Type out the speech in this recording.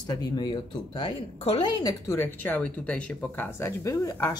Stawimy ją tutaj. Kolejne, które chciały tutaj się pokazać, były aż